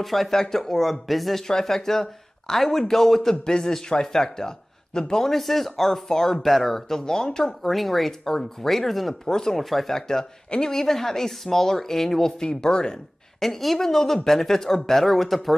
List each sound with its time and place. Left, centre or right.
0.0 s speech: centre
0.3 s speech: centre
1.5 s a man's voice: centre
5.2 s speech: centre
6.4 s speech: centre
7.6 s speech: centre
9.2 s speech: centre
9.6 s speech: centre
9.9 s speech: centre
12.4 s speech: left
13.4 s speech: centre